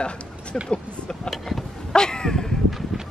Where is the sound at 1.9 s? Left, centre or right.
Left.